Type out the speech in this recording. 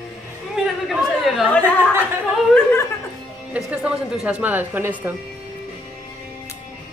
Mira lo que nos ha llegado. ¡Hola! Es que estamos entusiasmadas con esto.